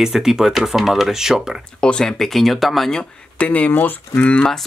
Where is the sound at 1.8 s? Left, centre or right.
Centre.